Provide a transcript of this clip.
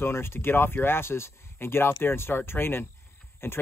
Owners to get off your asses and get out there and start training. And